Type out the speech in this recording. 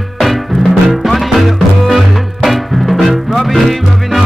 Money in the hole. Rubbing, rubbing.